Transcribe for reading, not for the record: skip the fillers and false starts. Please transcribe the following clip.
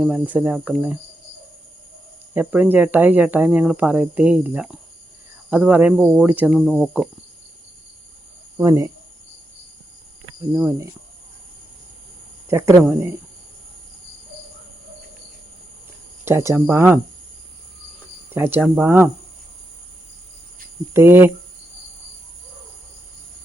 മനസ്സിലാക്കുന്നത്? എപ്പോഴും ചേട്ടായി ചേട്ടായി ഞങ്ങൾ പറയത്തേ ഇല്ല. അത് പറയുമ്പോൾ ഓടിച്ചെന്ന് നോക്കും. മോനെ, പൊന്നുമോനെ, ചക്കരമോനെ, ചാച്ചാമ്പാം ചാച്ചാമ്പാം മുത്തേ.